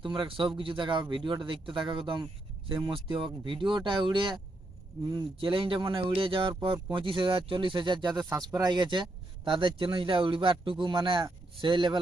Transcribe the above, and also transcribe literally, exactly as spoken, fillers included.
তোমরা সব কিছু দেখাবো, ভিডিওটা দেখতে থাকো একদম সেই মস্তি হোক। ভিডিওটা উড়ে চ্যালেঞ্জটা মানে উড়ে যাওয়ার পর পঁচিশ হাজার চল্লিশ হাজার যাদের সাবস্ক্রাইব গেছে তাদের চ্যালেঞ্জটা উড়বার টুকু মানে সেই লেভেল।